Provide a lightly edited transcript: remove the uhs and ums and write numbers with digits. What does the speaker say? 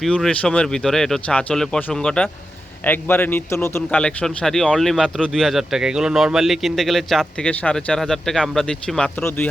Pure রেশমের ভিতরে। এটা হচ্ছে আঁচলের প্রসঙ্গটা। একবারে নিত্য নতুন কালেকশন শাড়ি, অনলি মাত্র 2000 টাকা। এগুলো নর্মালি কিনতে গেলে 4 থেকে 4500 টাকা, আমরা দিচ্ছি মাত্র দুই।